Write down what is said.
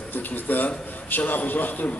التكييفات عشان اخذ راحتي.